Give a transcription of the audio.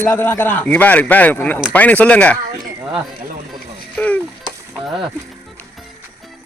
இங்க பாரு பாரு, பையனுக்கு சொல்லுங்க.